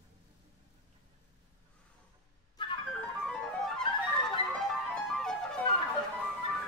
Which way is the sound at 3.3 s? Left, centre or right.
Centre.